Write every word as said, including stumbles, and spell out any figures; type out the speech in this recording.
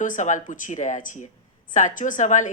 સવાલ પૂછી રહ્યા છીએ. સાચો સવાલ.